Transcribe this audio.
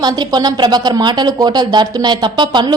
మంత్రి పొన్నం ప్రభాకర్ మాటలు కోటలు దాటుతున్నాయి తప్ప పనులు.